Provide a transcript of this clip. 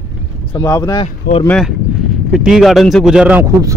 संभावना है। और मैं टी गार्डन से गुजर रहा हूँ, खूबसूरत।